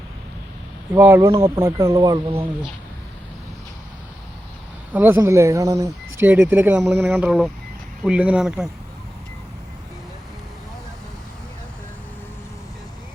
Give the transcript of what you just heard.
ഈ വാൾവാണ് ഓപ്പൺ ആക്കാനുള്ള വാൾവുകളാണിത്. നല്ല രസമുണ്ടല്ലേ കാണാൻ? സ്റ്റേഡിയത്തിലൊക്കെ നമ്മളിങ്ങനെ കണ്ടുള്ളൂ പുല്ലിങ്ങനെ നനക്കണേ.